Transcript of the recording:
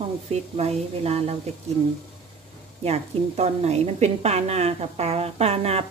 องฟิตไว้เวลาเราจะกิน อยากกินตอนไหนมันเป็นปลานาค่ะปลานา